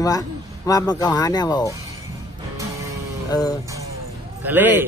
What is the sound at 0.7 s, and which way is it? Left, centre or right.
Speech, centre.